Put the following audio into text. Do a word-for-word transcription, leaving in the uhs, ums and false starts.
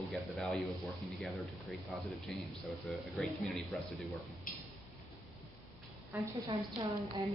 Get the value of working together to create positive change. So it's a, a great community for us to do work in. I'm Trish Armstrong. I'm